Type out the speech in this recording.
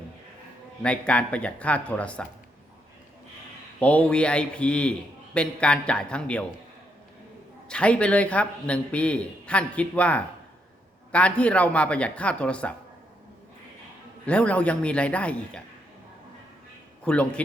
ในการประหยัดค่าโทรศัพท์ โปร VIP เป็นการจ่ายครั้งเดียว ใช้ไปเลยครับ 1 ปี ท่านคิดว่าการที่เรามาประหยัดค่าโทรศัพท์ แล้วเรายังมีรายได้อีกอ่ะ คุณลองคิด